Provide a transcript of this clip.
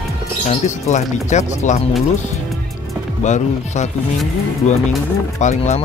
Nanti setelah dicat, setelah mulus, baru 1 minggu, 2 minggu, paling lama.